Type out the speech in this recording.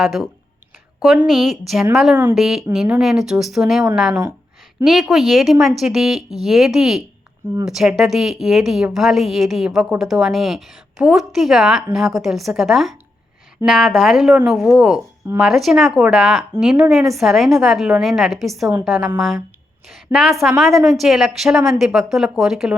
కాదు. కొన్ని జన్మల నుండి నిన్ను నేను చూస్తూనే ఉన్నాను. నీకు ఏది మంచిది, ఏది చెడ్డది, ఏది ఇవ్వాలి, ఏది ఇవ్వకూడదు అని పూర్తిగా నాకు తెలుసు కదా. నా దారిలో నువ్వు మరచినా కూడా నిన్ను నేను సరైన దారిలోనే నడిపిస్తూ ఉంటానమ్మా. నా సమాధి నుంచే లక్షల మంది భక్తుల కోరికలు.